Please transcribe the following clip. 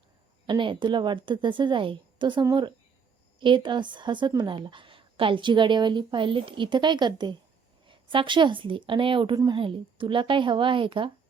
अनया, तुला वाटतं तसंच आहे. तो समोर येत हसत म्हणाला. कालची गाडीवाली पायलट इथं काय करते? साक्षी हसली. अनया उठून म्हणाली, तुला काय हवं आहे का?